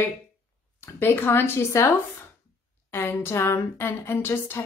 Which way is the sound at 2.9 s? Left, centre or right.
Left.